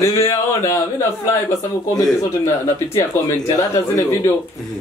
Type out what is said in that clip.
Nimeyaona, mimi nafurahi kwa sababu comment zote napitia comment na hata zile video.